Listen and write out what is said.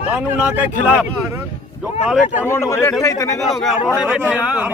कानून के खिलाफ जो काले कानून हुए थे, इतने दिन हो गए, रोडे बैठे हैं।